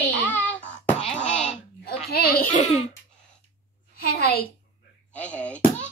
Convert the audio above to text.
Hey. Okay. Hey, hey. Hey, hey.